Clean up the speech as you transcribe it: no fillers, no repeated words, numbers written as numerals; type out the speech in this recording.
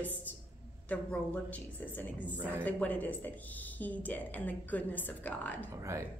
Just the role of Jesus and exactly what it is that he did and the goodness of God. All right.